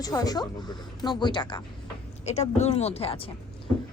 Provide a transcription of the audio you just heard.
690 টাকা। এটা ব্লুর মধ্যে আছে।